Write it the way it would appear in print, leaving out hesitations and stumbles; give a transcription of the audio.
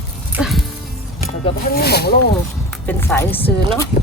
แล้วก็บ่ทันมีหม่องลงเป็นสายซื่อเนาะ